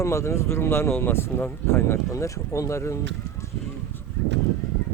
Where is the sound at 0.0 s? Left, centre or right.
Left.